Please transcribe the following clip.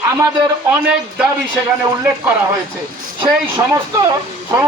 আমাদের অনেক দাবি সেখানে উল্লেখ করা হয়েছে। সেই সমস্ত।